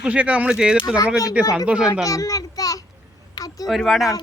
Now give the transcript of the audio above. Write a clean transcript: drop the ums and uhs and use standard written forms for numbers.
കൃഷിയൊക്കെ നമ്മൾ ചെയ്തിട്ട് നമുക്ക് കിട്ടിയ സന്തോഷം എന്താണ്? ഒരുപാട്.